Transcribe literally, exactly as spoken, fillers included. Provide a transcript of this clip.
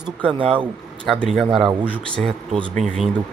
Do canal Adriano Araújo, que sejam todos bem-vindos.